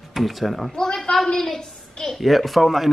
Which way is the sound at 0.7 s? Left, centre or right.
Centre.